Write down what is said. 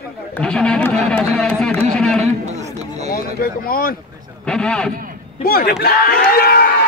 Decision थोडं बाजूला यायचं, decision. Come on.